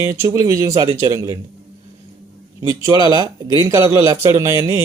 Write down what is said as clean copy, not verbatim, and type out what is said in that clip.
చూపులకు విజయం సాధించే రంగులండి. మీరు చూడాలా, గ్రీన్ కలర్లో లెఫ్ట్ సైడ్ ఉన్నాయన్నీ.